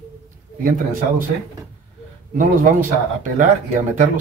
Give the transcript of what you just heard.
Bien trenzados, ¿eh? No los vamos a pelar y a meterlos.